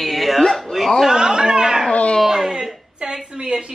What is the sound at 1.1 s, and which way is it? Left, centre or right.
Speech, right.